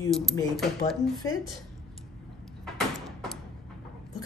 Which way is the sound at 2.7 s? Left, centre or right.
Centre.